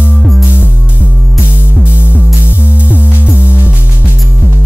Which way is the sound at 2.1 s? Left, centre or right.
Right.